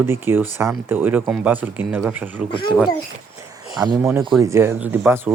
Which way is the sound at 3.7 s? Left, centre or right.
Centre.